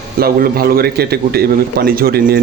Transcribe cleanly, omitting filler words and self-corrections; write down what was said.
লাউগুলো ভালো করে কেটে কুটে এভাবে পানি ঝরিয়ে নিয়ে।